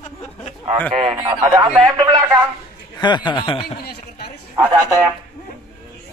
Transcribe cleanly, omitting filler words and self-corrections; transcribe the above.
Oke, ada ATM di belakang. Ada ATM.